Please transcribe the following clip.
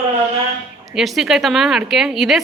ಎಷ್ಟು ಸಿಕ್ಕೈತಮ್ಮ ಅಡಿಕೆ? ಇದೇ.